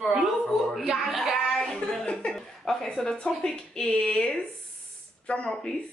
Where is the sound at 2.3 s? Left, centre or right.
Centre.